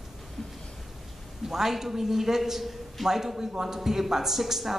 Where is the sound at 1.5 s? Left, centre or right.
Centre.